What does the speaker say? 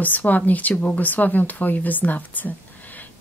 Niech Cię błogosławią Twoi wyznawcy.